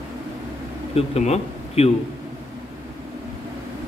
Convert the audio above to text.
Q comma Q.